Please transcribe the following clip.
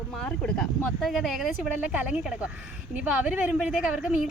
മാറി കൊടുക്കാം. മൊത്തം ഇത് ഏകദേശം ഇവിടെ എല്ലാം കലങ്ങി കിടക്കുക. ഇനിയിപ്പോൾ അവർ വരുമ്പോഴത്തേക്ക് അവർക്ക് മീൻ.